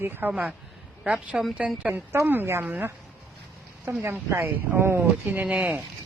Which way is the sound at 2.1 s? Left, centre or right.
Right.